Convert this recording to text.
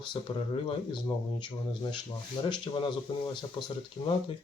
Все перерила і знову нічого не знайшла. Нарешті вона зупинилася посеред кімнати.